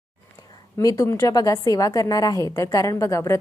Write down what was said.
मी तुमच्या बघा सेवा करणार आहे. तर कारण बघा व्रत.